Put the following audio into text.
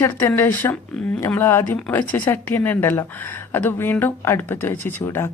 എടുത്തതിന് ശേഷം നമ്മൾ ആദ്യം വെച്ച ചട്ടി തന്നെ ഉണ്ടല്ലോ, അത് വീണ്ടും അടുപ്പത്ത് വെച്ച് ചൂടാക്കുക.